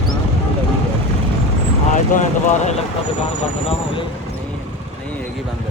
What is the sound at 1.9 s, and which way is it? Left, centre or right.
Speech, left.